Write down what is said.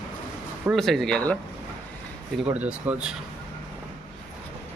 Full size గేదెలు. ఇది కూడా చూసుకోవచ్చు.